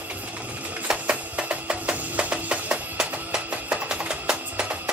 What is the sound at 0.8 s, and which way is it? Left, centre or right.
Music, right.